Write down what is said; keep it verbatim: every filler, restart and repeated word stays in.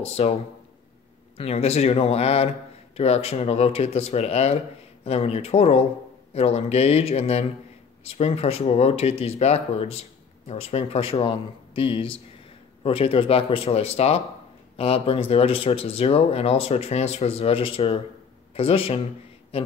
So, you know, this is your normal add direction. It'll rotate this way to add, and then when you total, it'll engage, and then spring pressure will rotate these backwards, or spring pressure on these, rotate those backwards till they stop, and that brings the register to zero and also transfers the register position.